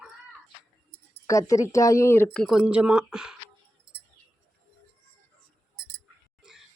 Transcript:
கத்திரிக்காயும் இருக்குது கொஞ்சமாக.